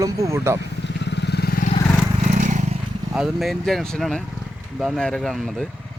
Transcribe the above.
പൂവിട്ടാം. അത് മെയിൻ ജംഗ്ഷനാണ് ഇതാ നേരെ കാണുന്നത്.